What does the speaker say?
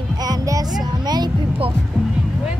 And there's many people.